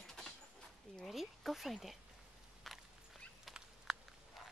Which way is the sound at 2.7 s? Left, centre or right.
Centre.